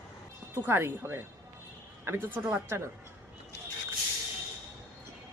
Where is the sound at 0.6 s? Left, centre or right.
Right.